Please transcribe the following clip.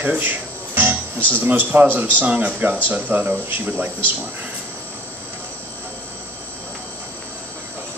Coach. This is the most positive song I've got, so I thought she would like this one.